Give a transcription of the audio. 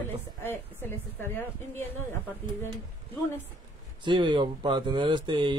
Se les estaría enviando a partir del lunes. Sí, digo, para tener.